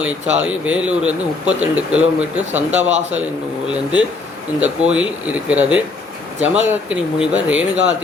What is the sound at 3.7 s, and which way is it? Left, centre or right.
Speech, centre.